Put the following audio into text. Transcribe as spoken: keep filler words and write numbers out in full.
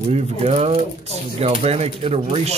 We've got Galvanic Iteration.